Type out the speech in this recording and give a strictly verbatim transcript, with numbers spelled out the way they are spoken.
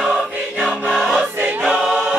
Minyama.